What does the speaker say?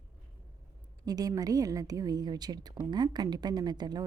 இதே மாதிரி எல்லாத்தையும் வேக வச்சு எடுத்துக்கோங்க. கண்டிப்பாக இந்த மெத்தடில்.